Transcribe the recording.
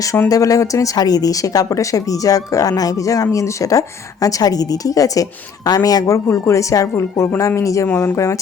সন্ধেবেলায় হচ্ছে আমি ছাড়িয়ে দিই, সে কাপড়টা সে ভিজাক আর নাই ভিজাক, আমি কিন্তু সেটা ছাড়িয়ে দিই, ঠিক আছে। আমি একবার ভুল করেছি, আর ভুল করবো না। আমি নিজের মতন করে আমার।